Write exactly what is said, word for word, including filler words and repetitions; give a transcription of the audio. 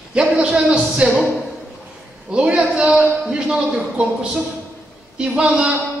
Я приглашаю на сцену лауреата международных конкурсов Ивана.